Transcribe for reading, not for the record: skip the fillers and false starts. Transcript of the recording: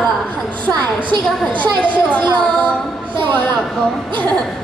很帅，是一个很帅的哥哥哦，是我老公。